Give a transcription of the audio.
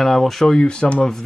And I will show you some of